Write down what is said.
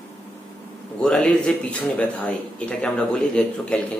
গোড়ালির যে পিছনে ব্যথা হয় এটাকে আমরা বলি রেট্রোক্যালকেনিয়াল।